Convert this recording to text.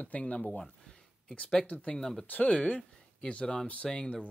Thing number one. Expected thing number two is that I'm seeing the